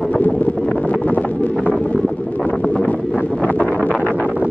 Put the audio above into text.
(no speech)